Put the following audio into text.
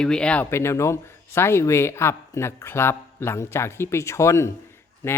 AVL เป็นแนวโน้ม sideway up นะครับ หลังจากที่ไปชนแน